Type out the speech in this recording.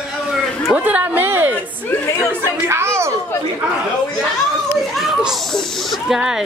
What did I miss? We out. We out. We out. Guys.